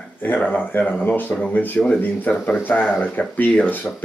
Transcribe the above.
Era la nostra convinzione di interpretare, capire, sapere.